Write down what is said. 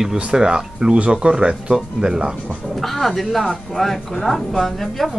Illustrerà l'uso corretto dell'acqua. Ah, dell'acqua, ecco, l'acqua ne abbiamo.